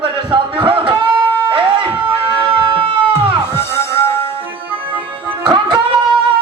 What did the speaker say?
করে সব দিব। এই। খোকা!